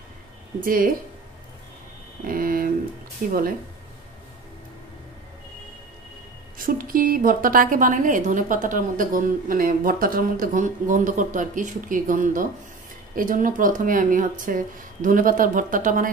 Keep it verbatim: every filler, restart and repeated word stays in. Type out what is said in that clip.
যে কি বলে শুটকি ভর্তাটা আগে বানাইলে ধনে পাতাটার মধ্যে গন্ধ, মানে ভর্তাটার মধ্যে গন্ধ করতো আর কি, শুটকির গন্ধ। এই জন্য প্রথমে আমি হচ্ছে ধনে পাতার ভর্তাটা বানাই।